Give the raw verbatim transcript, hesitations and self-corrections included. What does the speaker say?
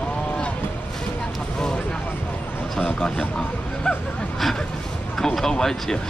我菜也较咸啊，够够歹食。